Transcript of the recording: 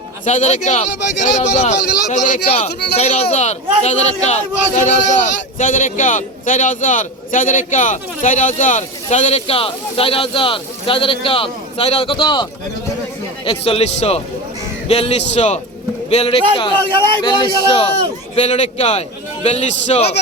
4000 একা, 4000, 4000 একা, 4000, 4000 একা, 4000, 4000 একা, 4000, 4000 একা, 4000, 4000 একা, 4000, 4000 একা, 4000 কত? 4100, 4200, 42 একা, 4200, 42 একা, 4200।